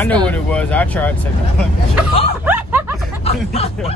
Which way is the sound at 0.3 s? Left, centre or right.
Centre.